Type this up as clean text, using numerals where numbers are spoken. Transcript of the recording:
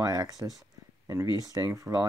Y-axis, and V standing for volume.